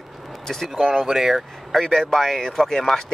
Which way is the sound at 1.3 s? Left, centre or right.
Centre.